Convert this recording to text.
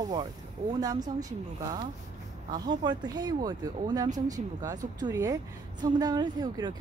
오남성 신부가 허버트 헤이워드 오남성 신부가 속초리에 성당을 세우기로.